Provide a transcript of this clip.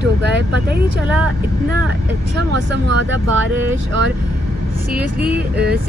हो गए, पता ही नहीं चला, इतना अच्छा मौसम हुआ था, बारिश और सीरियसली।